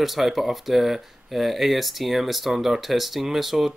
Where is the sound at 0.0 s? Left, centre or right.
Centre.